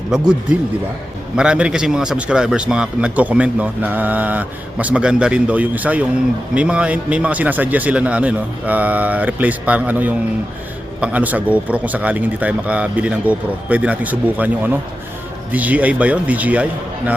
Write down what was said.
Di ba? Good deal, di ba? Marami rin kasi mga subscribers, mga nagko-comment, no, na mas maganda rin daw yung isa, yung may mga sinasadya sila na ano, no, replace parang ano yung pang ano sa GoPro. Kung sakaling hindi tayo makabili ng GoPro, pwede nating subukan yung ano, DJI ba yon? DJI na.